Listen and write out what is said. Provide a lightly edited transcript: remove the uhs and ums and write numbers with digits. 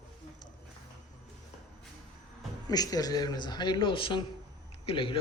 Müşterilerimize hayırlı olsun. Güle güle.